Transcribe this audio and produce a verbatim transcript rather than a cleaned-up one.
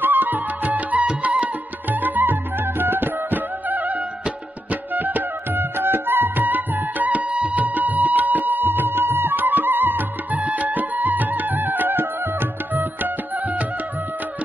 (no speech)